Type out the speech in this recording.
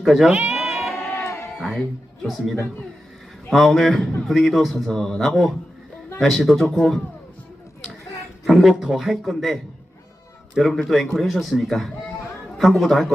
거죠? 아이, 좋습니다. 아, 오늘 분위기도 선선하고 날씨도 좋고 한 곡 더 할 건데 여러분들 또 앵콜 해주셨으니까 한 곡 더 할.